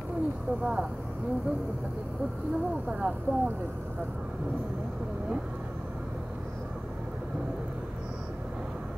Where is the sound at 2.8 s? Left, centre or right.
Right.